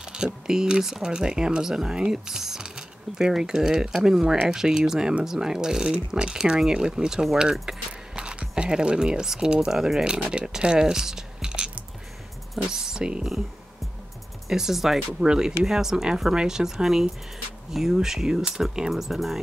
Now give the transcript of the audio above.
But these are the Amazonites. Very good. I've been more actually using Amazonite lately, like carrying it with me to work. I had it with me at school the other day when I did a test. Let's see. This is like really, if you have some affirmations, honey, you should use some Amazonite.